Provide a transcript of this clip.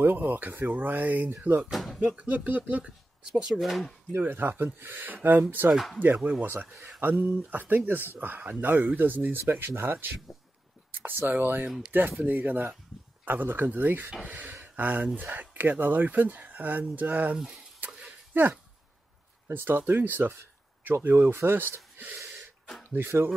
Oh, I can feel rain. Look, look, look, look, look. Spots of rain. Knew it'd happen. So yeah, where was I? I think there's, I know there's an inspection hatch. So I am definitely going to have a look underneath and get that open and yeah, and start doing stuff. Drop the oil first, new filter.